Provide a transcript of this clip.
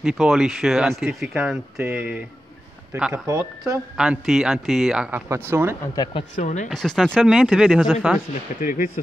Di polish plastificante per capote. Anti acquazzone. Anti acquazzone. E sostanzialmente vedi cosa fa? Questo